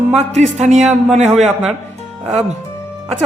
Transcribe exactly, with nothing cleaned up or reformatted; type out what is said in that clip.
মাতৃস্থানীয় মানে হবে আপনার। আম, আচ্ছা।